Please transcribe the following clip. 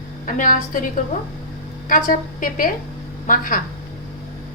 আমি আজ তৈরি করব কাঁচা পেঁপে মাখা।